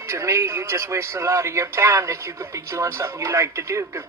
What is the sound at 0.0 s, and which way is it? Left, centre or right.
Speech, right.